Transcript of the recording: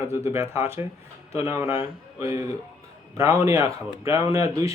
যদি ব্যথা আসে তাহলে আমরা ওই ব্রাউনিয়া খাবো। ব্রাউনিয়া 200।